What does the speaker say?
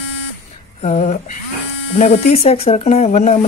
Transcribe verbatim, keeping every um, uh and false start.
अपने को तीस एक्स रखना है, वरना।